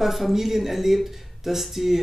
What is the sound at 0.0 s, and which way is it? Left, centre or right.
Speech, centre.